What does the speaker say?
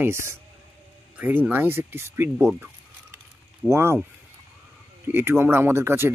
Nice, very nice একটি speed boat. Wow, এটিও আমরা আমাদের কাছে।